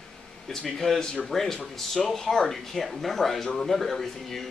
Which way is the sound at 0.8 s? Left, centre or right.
Centre.